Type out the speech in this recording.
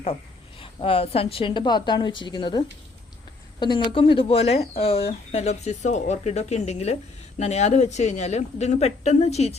കേട്ടോ. സൺഷൈന്റെ ഭാഗത്താണ് വെച്ചിരിക്കുന്നത്. അപ്പോൾ നിങ്ങൾക്കും ഇതുപോലെ മെലോപ്സിസോ ഓർക്കിഡോ ഒക്കെ ഉണ്ടെങ്കിൽ നനയാതെ വെച്ച് കഴിഞ്ഞാൽ ഇതിങ്ങ് പെട്ടെന്ന് ചീച്ച്.